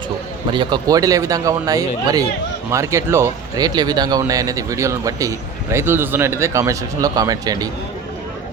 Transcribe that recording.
మరి యొక్క కోడిలు ఏ విధంగా ఉన్నాయి, మరి మార్కెట్లో రేట్లు ఏ విధంగా ఉన్నాయి అనేది వీడియోలను బట్టి రైతులు చూస్తున్నట్టయితే కామెంట్ సెక్షన్లో కామెంట్ చేయండి.